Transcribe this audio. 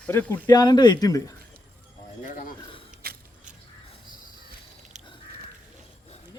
ഒരു കുട്ടിയാനന്റെ വെയിറ്റ് ഉണ്ട്.